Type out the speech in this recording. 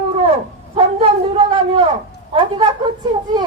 점점 늘어가며 어디가 끝인지.